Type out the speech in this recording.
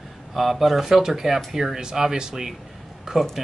But our filter cap here is obviously cooked.